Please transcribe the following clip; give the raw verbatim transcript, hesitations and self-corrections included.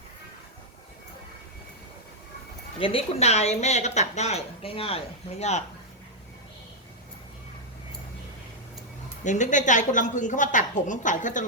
อย่างนี้คุณนายแม่ก็ตัดได้ง่ายๆไม่ยาก อย่างนึกในใจคุณลำพึงเขามาตัดผมต้องใส่เขาจะ